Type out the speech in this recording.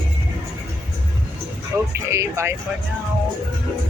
Okay, bye for now.